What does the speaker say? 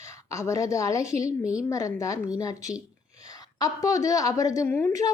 அவரது அழகில் மெய்மறந்தார் மீனாட்சி. அப்போது அவரது மூன்றாவது.